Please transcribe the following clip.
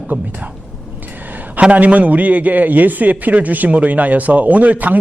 겁니다. 하나님은 우리에게 예수의 피를 주심으로 인하여서 오늘